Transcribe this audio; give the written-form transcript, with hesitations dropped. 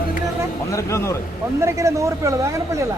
1.5 kilo 100. 1.5 kilo 100 റുപ്യ ഉള്ളൂ. വേങ്ങനപ്പള്ളിയല്ല.